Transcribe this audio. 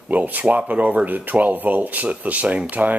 We'll swap it over to 12 volts at the same time.